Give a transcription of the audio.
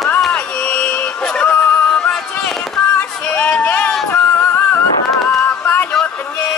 Чтобы.